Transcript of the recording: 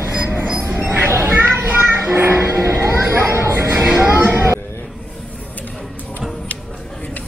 네.